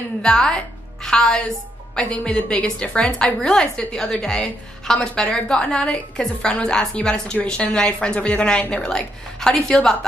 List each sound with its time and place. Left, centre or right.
0.2 s a woman's voice: centre